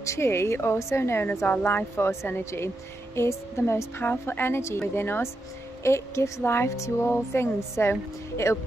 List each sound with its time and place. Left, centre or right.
0.0 s speech: left
1.5 s a woman's voice: left
4.0 s a woman's voice: left
5.9 s speech: left
6.4 s a woman's voice: left